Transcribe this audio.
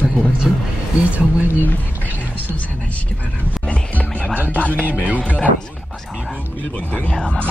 고맙죠. 이정화님, 그래요. 순산하시기 바라고. 안전 기준이 매우 까다로운 미국, 일본 등.